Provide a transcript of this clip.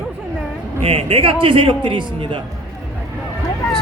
예, 내각제 세력들이 있습니다.